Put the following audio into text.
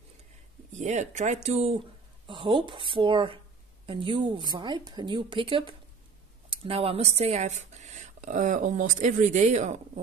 Yeah, try to hope for a new vibe, a new pickup. Now I must say I've almost every day,